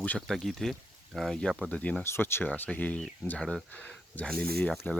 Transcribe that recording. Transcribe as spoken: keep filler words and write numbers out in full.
बघू शकता की इथे अ, या पद्धतीनं स्वच्छ असं हे झाडं झालेले आपल्याला.